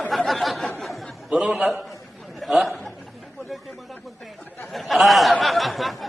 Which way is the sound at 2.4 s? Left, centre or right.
Centre.